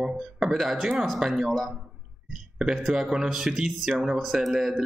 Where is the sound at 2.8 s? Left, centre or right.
Centre.